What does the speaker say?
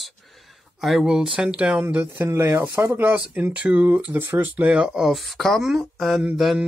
I will sand down the thin layer of fiberglass into the first layer of carbon and then